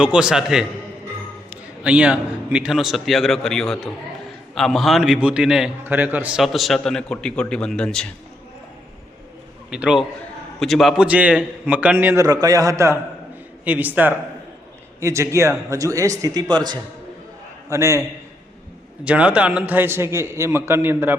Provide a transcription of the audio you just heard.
લોકો સાથે અહીંયા મીઠાનો સત્યાગ્રહ કર્યો હતો. આ મહાન વિભૂતિને ખરેખર સત સત અને કોટી કોટી વંદન છે. મિત્રો, પૂજ્ય બાપુ જે મકાનની અંદર રકાયા હતા એ વિસ્તાર, એ જગ્યા હજુ એ સ્થિતિ પર છે અને જણાવતા આનંદ થાય છે કે એ મકાનની અંદર.